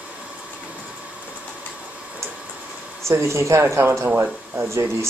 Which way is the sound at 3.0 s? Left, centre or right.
Right.